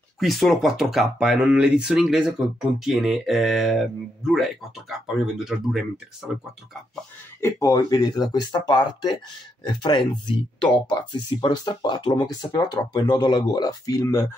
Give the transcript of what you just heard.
Qui solo 4K, non l'edizione inglese contiene Blu-ray 4K, io vendo già il Blu-ray, mi interessava il 4K. E poi vedete da questa parte Frenzy, Topaz, Il sipario strappato, L'uomo che sapeva troppo e Nodo alla gola, film